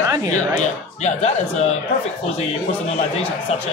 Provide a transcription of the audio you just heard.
On here, right? Yeah, that is perfect for the personalization, such.